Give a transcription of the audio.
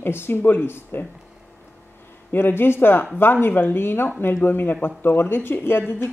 E simboliste. Il regista Vanni Vallino nel 2014 le ha dedicato.